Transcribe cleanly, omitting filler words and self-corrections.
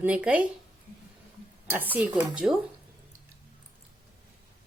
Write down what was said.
ಬದನೆಕಾಯಿ ಹಸಿ ಗೊಜ್ಜು.